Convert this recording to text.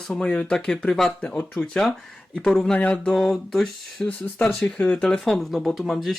Są moje takie prywatne odczucia i porównania do dość starszych telefonów, no bo tu mam